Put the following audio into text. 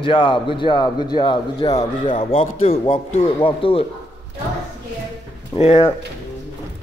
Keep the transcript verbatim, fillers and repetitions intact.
Good job, good job, good job, good job, good job. Walk through it, walk through it, walk through it. That was scary. Yeah.